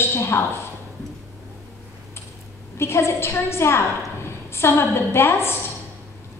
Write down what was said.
To health. Because it turns out some of the best